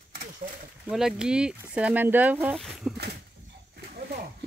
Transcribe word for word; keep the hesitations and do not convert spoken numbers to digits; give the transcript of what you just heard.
Voilà Guy, c'est la main-d'œuvre.